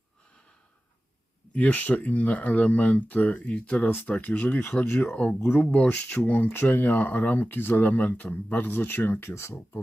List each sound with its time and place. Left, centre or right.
1.5 s speech: left
5.1 s speech: left
6.5 s speech: left
8.6 s speech: left
9.3 s speech: left